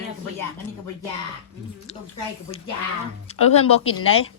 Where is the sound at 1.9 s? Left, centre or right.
Centre.